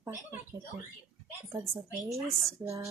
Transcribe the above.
Pak, pak, pak, pak. Kapag sa face, rub.